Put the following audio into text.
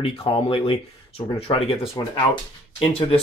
Pretty calm lately, so we're going to try to get this one out into this.